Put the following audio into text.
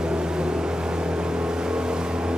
(no speech)